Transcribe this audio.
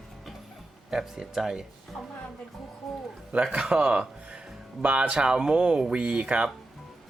แอบเสียใจ เขามาเป็นคู่ แล้วก็ บาชาโมวีครับ